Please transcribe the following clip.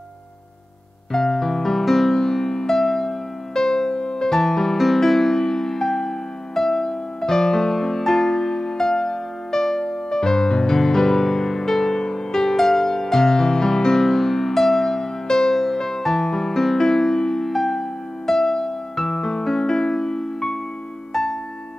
(no speech)